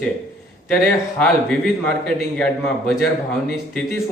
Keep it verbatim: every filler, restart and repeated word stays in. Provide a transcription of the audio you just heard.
છે. ત્યારે હાલ વિવિધ માર્કેટિંગ યાર્ડમાં બજાર ભાવની સ્થિતિ શું?